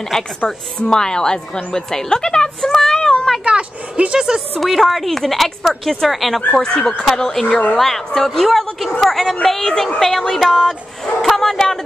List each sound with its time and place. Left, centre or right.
0.1 s a woman's voice: centre
0.7 s a woman's voice: centre
2.6 s child singing: centre
3.4 s speech: right
4.6 s a woman's voice: centre
6.5 s a woman's voice: centre
7.7 s a woman's voice: centre